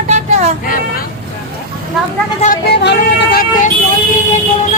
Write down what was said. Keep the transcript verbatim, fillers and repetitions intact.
Tata, সাবধানে থাকবে, ভালো মতো থাকবে, জল নিয়ে করো না।